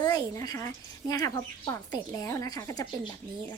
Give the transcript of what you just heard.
ยนะคะ เนี่ยค่ะพอปอกเสร็จแล้วนะคะ ก็จะเป็นแบบนี้